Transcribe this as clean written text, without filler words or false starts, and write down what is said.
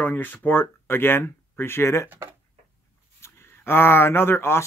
Showing your support again. Appreciate it. Another awesome.